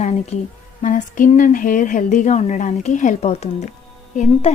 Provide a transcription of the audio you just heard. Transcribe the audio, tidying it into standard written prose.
దానికి మన skin and hair హెల్తీగా ఉండడానికి హెల్ప్ అవుతుంది. ఎంత